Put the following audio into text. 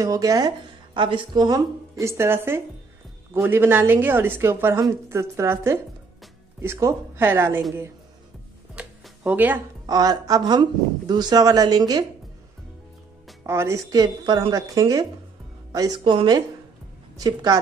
हो गया है। अब इसको हम इस तरह से गोली बना लेंगे और इसके ऊपर हम इस तरह से इसको फैला लेंगे। हो गया। और अब हम दूसरा वाला लेंगे और इसके ऊपर हम रखेंगे और इसको हमें चिपका।